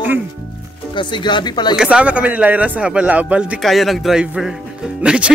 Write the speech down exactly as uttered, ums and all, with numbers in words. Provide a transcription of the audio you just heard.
Kasi grabe pala yung Magkasama kami ni Lyra sa habal-habal, di kaya ng driver.